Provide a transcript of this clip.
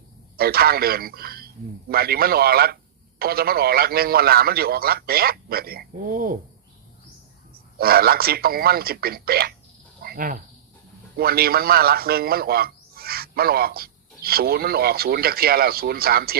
ไอ้ทางเดิน บัดนี้มันออกหลัก พอจะมันออกหลักหนึ่ง วันหน้ามันสิออกหลักแปดบัดนี้ โอ้ หลัก 10 ของมันสิเป็นแปด งวดนี้มันมาหลักหนึ่ง มันออกศูนย์ มันออกศูนย์จักเทื่อแล้ว ศูนย์สามเทื่อ